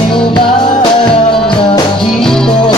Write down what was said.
Umaraw na dito.